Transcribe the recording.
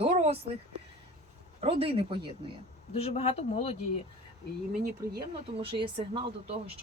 Дорослих, родини поєднує. Дуже багато молоді, і мені приємно, тому що є сигнал до того, що.